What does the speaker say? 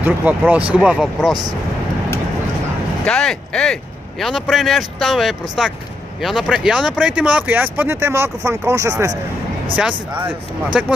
Друг въпрос, хубав въпрос. Кай, ей, я направи нещо там, бе, простак. Я направи ти малко, я изпъднете малко в unconsciousness. Сега си, тъкмо.